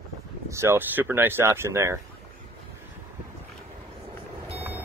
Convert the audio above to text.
So super nice option there.